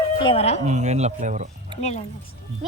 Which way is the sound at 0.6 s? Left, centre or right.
Right.